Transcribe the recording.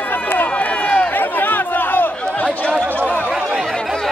Vai, Thiago!